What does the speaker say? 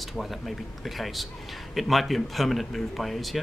To why that may be the case. It might be a permanent move by ASIO.